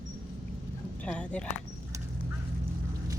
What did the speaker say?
เอาท่าเด้อล่ะ